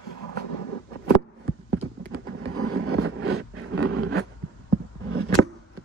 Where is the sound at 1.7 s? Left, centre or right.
Right.